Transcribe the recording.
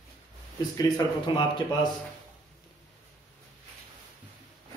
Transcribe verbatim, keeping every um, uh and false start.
इसके लिए सर्वप्रथम आपके पास।